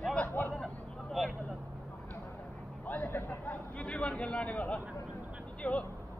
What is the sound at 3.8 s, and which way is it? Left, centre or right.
A man's voice, centre.